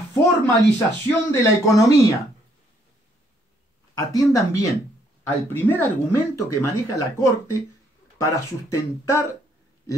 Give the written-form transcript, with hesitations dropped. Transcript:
Formalización de la economía. Atiendan bien al primer argumento que maneja la Corte para sustentar